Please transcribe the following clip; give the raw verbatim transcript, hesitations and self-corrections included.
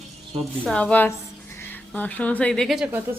সব দিয়ে। সাবাস মাস্টারমশাই, দেখেছো কত।